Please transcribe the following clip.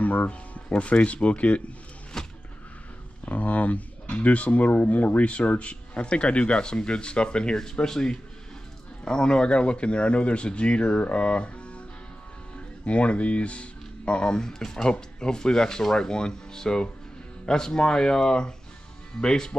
Or Facebook it. Do some little more research. I think I do got some good stuff in here, especially, I don't know, I gotta look in there. I know there's a Jeter, one of these. Hopefully that's the right one. So that's my baseball.